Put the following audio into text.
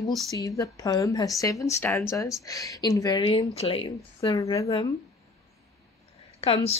Will see the poem has 7 stanzas in varying length. The rhythm comes